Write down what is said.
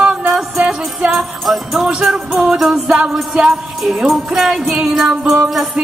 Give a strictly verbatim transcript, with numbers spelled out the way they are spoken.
На все життя, одну журбу до забуття, і Україна, бо в нас.